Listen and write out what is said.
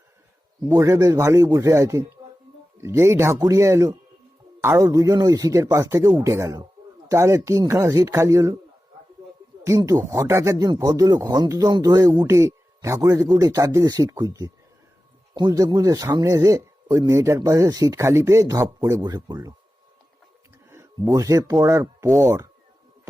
বসে বেশ ভালোই বসে আছে। যেই ঢাকুরিয়া এলো, আরও দুজন ওই সিটের পাশ থেকে উঠে গেল, তাহলে তিনখানা সিট খালি হলো। কিন্তু হঠাৎ একজন ভদ্রলোক হন্তদন্ত হয়ে উঠে ঢাকুরিয়া থেকে উঠে চারদিকে সিট খুঁজছে, খুঁজতে খুঁজতে সামনে এসে ওই মেয়েটার পাশে সিট খালি পেয়ে ধপ করে বসে পড়ল। বসে পড়ার পর।